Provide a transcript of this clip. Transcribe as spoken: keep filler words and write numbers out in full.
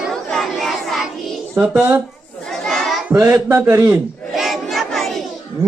सतत प्रयत्न करीन.